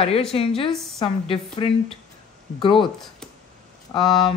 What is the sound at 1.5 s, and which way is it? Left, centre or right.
Speech, left.